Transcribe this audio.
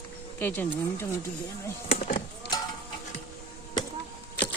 কেটে নে, আমি টমেটো দিয়ে।